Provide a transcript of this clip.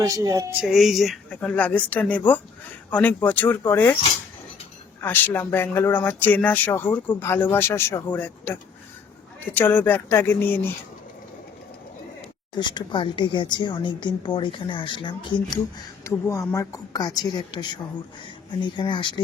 এসে যাচ্ছে। এই যে এখন লাগেজটা নেব। অনেক বছর পরে আসলাম ব্যাঙ্গালোর, আমার চেনা শহর, খুব ভালোবাসার শহর একটা। তো চলো ব্যাগটা আগে নিয়ে নি। যথেষ্ট পাল্টে গেছে, অনেক দিন পর এখানে আসলাম, কিন্তু তবুও আমার খুব কাছের একটা শহর। মানে এখানে আসলে।